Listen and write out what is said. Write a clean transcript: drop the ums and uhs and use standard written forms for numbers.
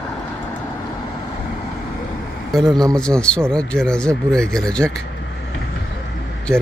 Öğle namazından sonra cenaze buraya gelecek.